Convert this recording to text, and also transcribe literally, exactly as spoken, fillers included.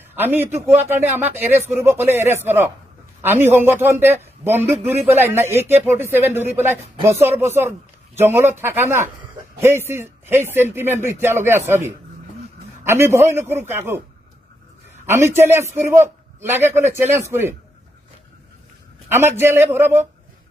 আমি এইটো কোৱাৰ কাৰণে আমাক এৰেষ্ট কৰিব ক'লে এৰেষ্ট কৰক। আমি সংগঠনতে বন্দুক ধৰি পেলাই না এ K forty seven ধৰি পেলাই বছৰ বছৰ জংঘলত থকা না, সেই সেই চেণ্টিমেণ্টটো এতিয়ালৈকে আছে। আমি আমি ভয় নকৰো কাকো। আমি চেলেঞ্জ কৰিব লাগে ক'লে চেলেঞ্জ কৰিম। আমাক জেলহে ভৰাব।